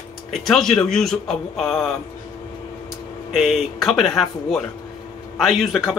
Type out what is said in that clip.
It tells you to use a cup and a half of water. I used a cup.